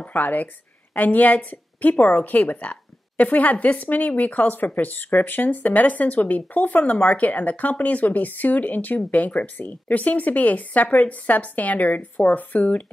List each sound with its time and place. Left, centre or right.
0.0 s a woman's voice: left